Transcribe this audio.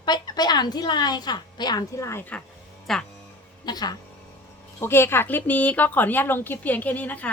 ไปอ่านที่ไลน์ค่ะ ไปอ่านที่ไลน์ค่ะจ้ะ นะคะ โอเคค่ะ คลิปนี้ก็ขออนุญาตลงคลิปเพียงแค่นี้นะคะ